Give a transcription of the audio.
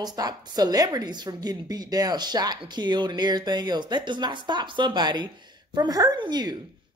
Stop celebrities from getting beat down, shot and killed and everything else. That does not stop somebody from hurting you.